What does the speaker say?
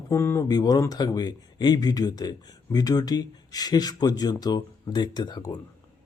সম্পূর্ণ বিবরণ থাকবে এই ভিডিওতে। ভিডিওটি শেষ পর্যন্ত দেখতে থাকুন।